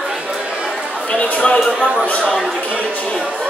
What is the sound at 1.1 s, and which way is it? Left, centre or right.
Speech, left.